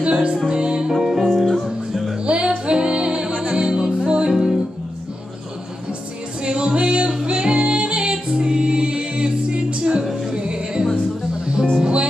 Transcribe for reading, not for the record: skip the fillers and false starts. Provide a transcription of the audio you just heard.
Understand living for you. It's easy living, it's easy to feel.